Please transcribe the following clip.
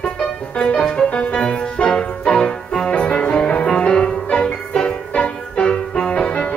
(no speech)